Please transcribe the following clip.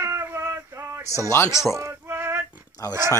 Cilantro. I was trying.